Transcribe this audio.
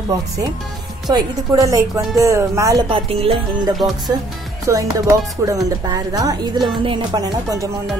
பாக்ஸே. So இது கூட like வந்து மேலே பார்த்தீங்களா இந்த பாக்ஸு. ஸோ இந்த பாக்ஸ் கூட வந்த பேர் தான். இதில் வந்து என்ன பண்ணேன்னா கொஞ்சமாக வந்து